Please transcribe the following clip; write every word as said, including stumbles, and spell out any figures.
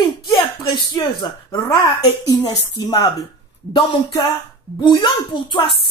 Une pierre précieuse, rare et inestimable. Dans mon cœur, bouillonne pour toi.